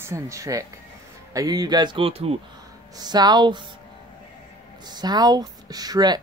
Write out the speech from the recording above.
And Shrek. I hear you guys go to South Shrek.